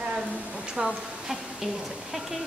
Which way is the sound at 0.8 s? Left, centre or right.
Centre.